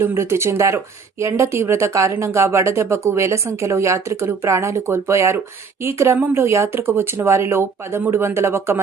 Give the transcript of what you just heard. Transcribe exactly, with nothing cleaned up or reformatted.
మృతి చెందారు. ఎండ తీవ్రత కారణంగా వడదెబ్బకు వేల సంఖ్యలో యాత్రికులు ప్రాణాలు కోల్పోయారు. ఈ క్రమంలో యాత్రకు వచ్చిన వారిలో పదమూడు వందల ఒక్క.